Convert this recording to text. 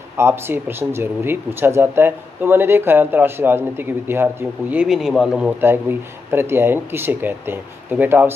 आपसे ये प्रश्न जरूर ही पूछा जाता है। तो मैंने देखा है अंतर्राष्ट्रीय राजनीति के विद्यार्थियों को ये भी नहीं मालूम होता है कि भाई प्रत्यायन किसे कहते हैं। तो बेटा आप